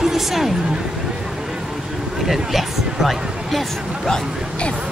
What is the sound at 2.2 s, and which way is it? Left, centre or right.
Speech, centre.